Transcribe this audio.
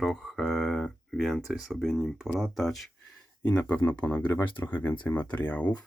Trochę więcej sobie nim polatać i na pewno ponagrywać trochę więcej materiałów.